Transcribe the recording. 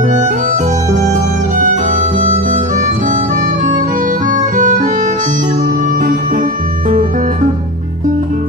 (no speech)